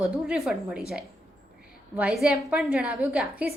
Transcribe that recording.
વધુ રિફંડ મળી જાય. વાઇઝે એમ પણ જણાવ્યું કે આખી